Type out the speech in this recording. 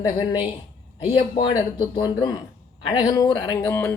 பெண்ணை ஐயப்பாடு அறுத்து தோன்றும் அழகனூர் அரங்கம்.